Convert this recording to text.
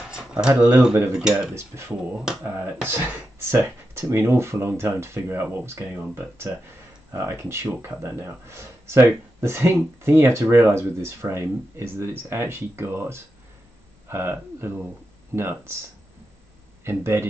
I've had a little bit of a go at this before, so it took me an awful long time to figure out what was going on, but I can shortcut that now. So the thing you have to realize with this frame is that it's actually got little nuts embedded.